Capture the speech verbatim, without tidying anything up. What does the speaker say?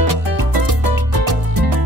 (no speech)